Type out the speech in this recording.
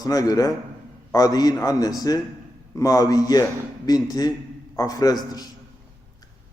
Göre Adi'nin annesi Maviye binti Afrez'dir.